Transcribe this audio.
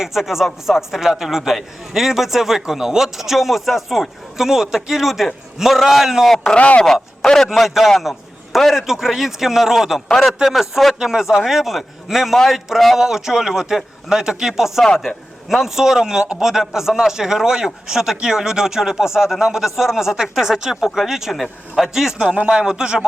Як це казав Кусак, стріляти в людей. І він би це виконав. От в чому вся суть. Тому такі люди морального права перед Майданом, перед українським народом, перед тими сотнями загиблих не мають права очолювати на такі посади. Нам соромно буде за наших героїв, що такі люди очолюють посади. Нам буде соромно за тих тисячі покалічених. А дійсно ми маємо дуже